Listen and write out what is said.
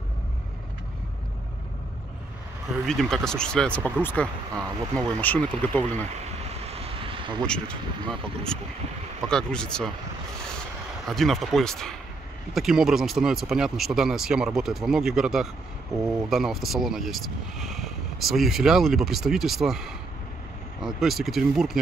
Видим, как осуществляется погрузка. Вот новые машины подготовлены в очередь на погрузку. Пока грузится один автопоезд. Таким образом становится понятно, что данная схема работает во многих городах. У данного автосалона есть свои филиалы либо представительства. То есть Екатеринбург не